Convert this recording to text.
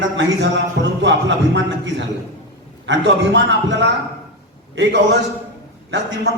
नाही झाला, परंतु आपला अभिमान नक्की झाला आणि तो अभिमान आपल्याला 1 ऑगस्ट निर्माण.